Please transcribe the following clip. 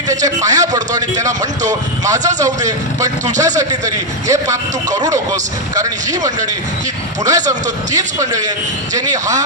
त्याच्या पाया पडतो आणि त्याला म्हणतो, माझं जाऊ दे, पण तुझ्यासाठी तरी हे पाप तू करू नकोस. कारण ही मंडळी ही, पुन्हा सांगतो, तीच मंडळी आहे ज्यांनी हा.